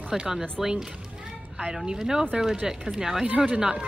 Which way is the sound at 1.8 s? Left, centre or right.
Centre.